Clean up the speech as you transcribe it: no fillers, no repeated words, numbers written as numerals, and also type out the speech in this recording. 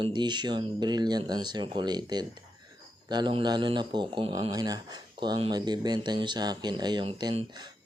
Condition, brilliant and circulated. Lalong-lalo na po kung ang mabibenta nyo sa akin ay yung 10.